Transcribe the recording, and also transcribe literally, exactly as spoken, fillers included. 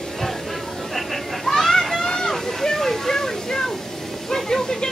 Ah, no! It's you, it's you, it's you! Quick, you can get